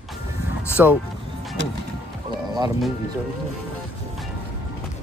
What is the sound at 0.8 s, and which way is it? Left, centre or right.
Speech, centre.